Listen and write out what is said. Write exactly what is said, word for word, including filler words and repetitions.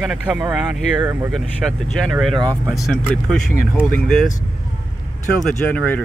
We're gonna come around here and we're gonna shut the generator off by simply pushing and holding this till the generator